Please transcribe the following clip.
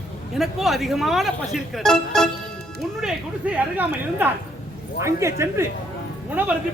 எனக்கோ அதிகமான பசி இருக்கிறது. உன்னுடைய குடிசை அருகாமல் இருந்தால் அங்கே சென்று உணவருந்தி.